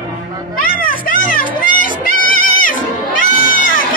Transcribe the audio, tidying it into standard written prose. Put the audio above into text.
Vamos todos, tres, tres.